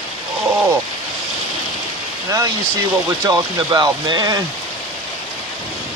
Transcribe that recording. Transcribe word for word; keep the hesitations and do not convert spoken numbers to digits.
Oh, now you see what we're talking about, man.